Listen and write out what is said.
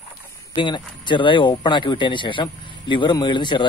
ഇതിങ്ങനെ ചെറുതായി ഓപ്പൺ ആക്കി വിട്ടതിന് ശേഷം ലിവർ മുകളിൽ നിന്ന് ചെറുതായി.